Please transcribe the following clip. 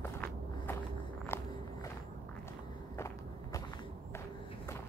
(no speech)